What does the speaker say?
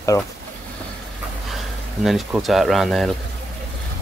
Off. And then it's cut out round there, look.